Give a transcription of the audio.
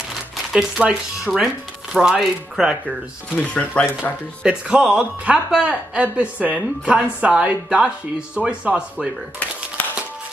It's like shrimp fried crackers. You mean shrimp fried crackers? It's called Kappa Ebisen Kansai Dashi Soy Sauce Flavor.